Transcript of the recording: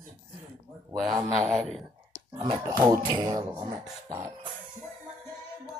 Where I'm at, and I'm at the hotel or I'm at the spot.